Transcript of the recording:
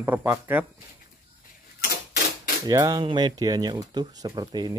Per paket yang medianya utuh seperti ini.